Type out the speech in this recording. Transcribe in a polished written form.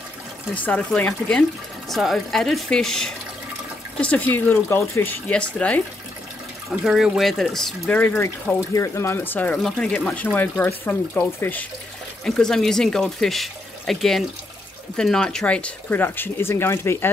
They started filling up again. So I've added fish, just a few little goldfish yesterday. I'm very aware that it's very, very cold here at the moment, so I'm not going to get much in the way of growth from goldfish. And because I'm using goldfish, again, the nitrate production isn't going to be